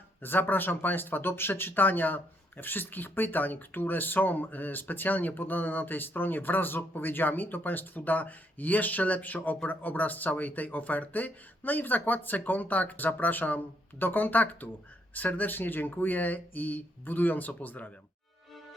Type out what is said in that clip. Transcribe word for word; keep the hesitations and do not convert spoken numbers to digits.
Zapraszam Państwa do przeczytania wszystkich pytań, które są specjalnie podane na tej stronie wraz z odpowiedziami. To Państwu da jeszcze lepszy obraz całej tej oferty. No i w zakładce kontakt zapraszam do kontaktu. Serdecznie dziękuję i budująco pozdrawiam.